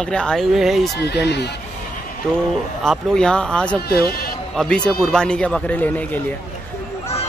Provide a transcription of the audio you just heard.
बकरे आए हुए हैं इस वीकेंड भी, तो आप लोग यहाँ आ सकते हो अभी से कुर्बानी के बकरे लेने के लिए।